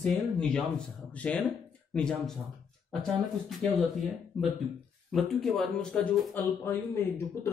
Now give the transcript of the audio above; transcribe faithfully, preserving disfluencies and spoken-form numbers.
हुसैन निजाम शाह, हुसैन निजाम शाह। अचानक उसकी क्या हो जाती है? मृत्यु। मृत्यु के बाद में उसका जो अल्पायु में जो पुत्र।